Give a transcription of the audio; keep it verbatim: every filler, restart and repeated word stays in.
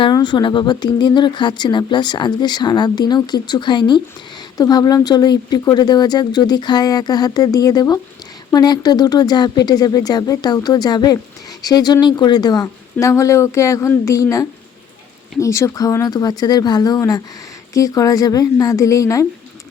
কারণ সোনা বাবা তিন দিন ধরে খাচ্ছে না, প্লাস আজকে সারা দিনও কিচ্ছু খায়নি। তো ভাবলাম চলো ইপ্পি করে দেওয়া যাক, যদি খায় একা হাতে দিয়ে দেবো, মানে একটা দুটো যা পেটে যাবে যাবে, তাও তো যাবে, সেই জন্যই করে দেওয়া, না হলে ওকে এখন দিই না। এইসব খাওয়ানো তো বাচ্চাদের ভালোও না, কী করা যাবে, না দিলেই নয়।